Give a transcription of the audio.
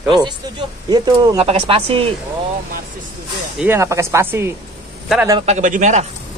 Tuh. Marsis 7. Iya tuh, nggak pakai spasi. Oh, Marsis 7 ya? Iya, nggak pakai spasi. Ntar ada pakai baju merah.